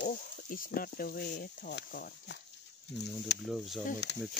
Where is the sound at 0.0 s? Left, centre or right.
Left.